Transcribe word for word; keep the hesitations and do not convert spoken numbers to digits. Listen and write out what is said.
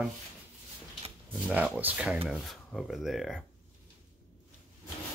And that was kind of over there.